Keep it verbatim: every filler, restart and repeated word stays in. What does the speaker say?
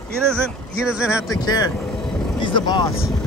He doesn't, he doesn't have to care. He's the boss.